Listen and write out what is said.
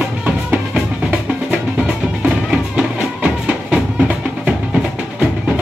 (no speech)